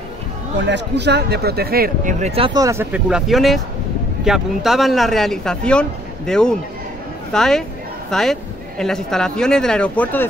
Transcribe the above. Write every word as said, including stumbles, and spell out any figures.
Con la excusa de proteger en rechazo a las especulaciones que apuntaban la realización de un Z A E, Z A E en las instalaciones del aeropuerto de